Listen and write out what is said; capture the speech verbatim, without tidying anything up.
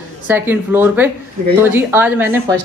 Second floor पे। तो जी आज मैंने फर्स्ट।